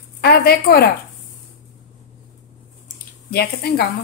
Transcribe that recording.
A decorar. Ya que tengamos